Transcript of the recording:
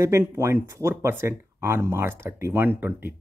7.4% on March 31,